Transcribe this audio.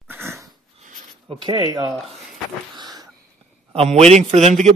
Okay, I'm waiting for them to get